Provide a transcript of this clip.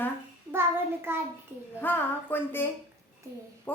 बाबाने card दिले. हा, कोणते? ते.